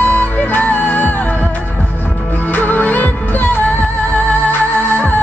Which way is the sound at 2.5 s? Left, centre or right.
Left.